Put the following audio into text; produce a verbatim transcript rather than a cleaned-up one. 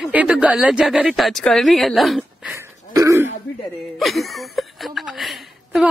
ଏ ତ ଗଲତ ଜାଗାରେ ଟଚ୍ କରିନି ହେଲା।